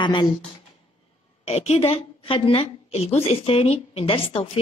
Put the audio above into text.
العمل. كده خدنا الجزء الثاني من درس توفير.